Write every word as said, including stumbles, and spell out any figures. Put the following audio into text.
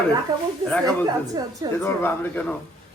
রাকা বলতেছে। রাকা বলতেছে আচ্ছা, আচ্ছা, যে তোমার বাপরে কেন?